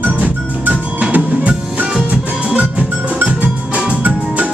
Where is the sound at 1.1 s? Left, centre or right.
Right.